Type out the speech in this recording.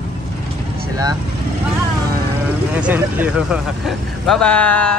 Sila. Bye. Thank you. Bye-bye.